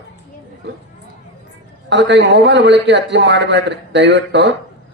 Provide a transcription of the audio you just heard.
ಅದಕ್ಕಾಗಿ ಮೊಬೈಲ್ ಬಳಕೆ ಅತಿ ಮಾಡಬೇಡ್ರಿ ದಯವಿಟ್ಟು.